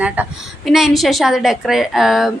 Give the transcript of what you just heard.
കേട്ടോ. പിന്നെ അതിന് ശേഷം അത്.